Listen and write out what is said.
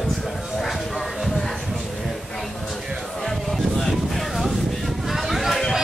They had it down there at.